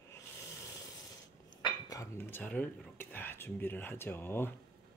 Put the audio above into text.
감자를 이렇게 다 준비를 하죠.